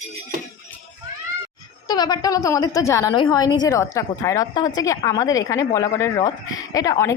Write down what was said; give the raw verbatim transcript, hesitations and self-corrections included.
তো ব্যাপারটা হলো, তোমাদের তো জানানোই হয়নি যে রথটা কোথায়। রথটা হচ্ছে কি আমাদের এখানে বলাগড়ের রথ। এটা অনেক।